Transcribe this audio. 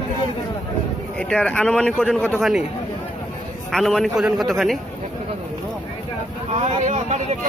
এটার আনুমানিক ওজন কতখানি? আনুমানিক ওজন কতখানি?